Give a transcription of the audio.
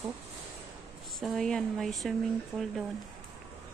So, ayan, may swimming pool doon.